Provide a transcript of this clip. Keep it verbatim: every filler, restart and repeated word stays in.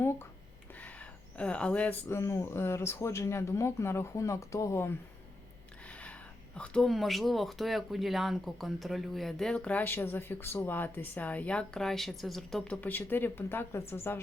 Е, Але ну, е, розходження думок на рахунок того, хто, можливо, хто яку ділянку контролює, де краще зафіксуватися, як краще це зробити. Тобто по чотири пентаклі це завжди.